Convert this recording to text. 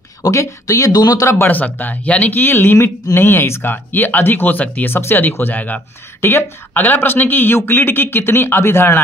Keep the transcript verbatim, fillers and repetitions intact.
Okay, तो ये दोनों तरफ बढ़ सकता है, यानी कि ये लिमिट नहीं है इसका, ये अधिक हो सकती है, सबसे अधिक हो जाएगा। ठीक है, अगला प्रश्न है कि यूक्लिड की कितनी अभिधारणा।